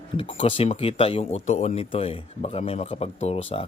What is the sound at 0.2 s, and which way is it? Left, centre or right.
Speech, left.